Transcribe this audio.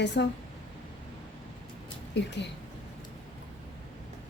그래서 이렇게.